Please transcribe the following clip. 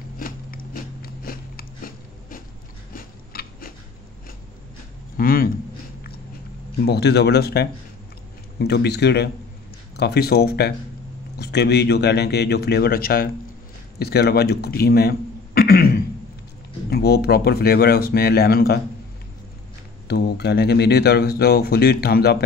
बहुत ही ज़बरदस्त है। जो बिस्किट है काफ़ी सॉफ्ट है, उसके भी जो कह लें कि जो फ्लेवर अच्छा है। इसके अलावा जो क्रीम है वो प्रॉपर फ्लेवर है उसमें लेमन का। तो कह लें कि मेरी तरफ से तो fully Thums up है।